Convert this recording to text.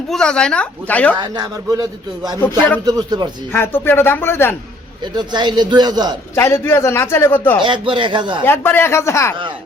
বোঝা যায় না, যাই হোক। যায় না, আমার বলে দিতে হইব। আমি তো বুঝতে পারছি। হ্যাঁ, তো পেয়ারার দাম বলে দেন। এটা চাইলে 2000। চাইলে 2000, না চাইলে কত? একবার 1000। একবারে 1000। হ্যাঁ।